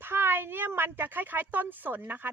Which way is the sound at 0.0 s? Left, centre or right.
Right.